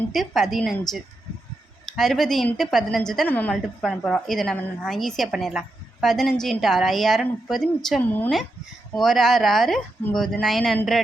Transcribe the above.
Into 15, 60 into 15 தான் நம்ம multiple பண்ண போகிறோம். இதை நம்ம ஈஸியாக பண்ணிடலாம். 15 இன்ட்டு 6, 5000 30, மிச்சம் 3, ஒரு 6 6 9, 900.